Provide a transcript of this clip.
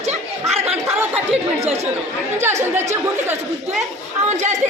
అరగంట తర్వాత ట్రీట్మెంట్ చేశారు. ఇంజక్షన్ తెచ్చి గుండె తెచ్చి గుద్ది ఆమె చేస్తే.